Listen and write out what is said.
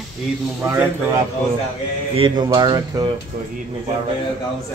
ईद मुबारक हो आपको, ईद मुबारक हो आपको, ईद मुबारक।